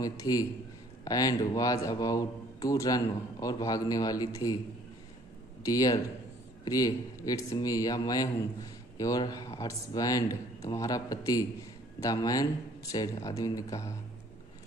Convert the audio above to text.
में थी। And was about to run, और भागने वाली थी। डियर, प्रिय, it's me, या मैं हूँ, your husband, तुम्हारा पति, the man said, आदमी ने कहा।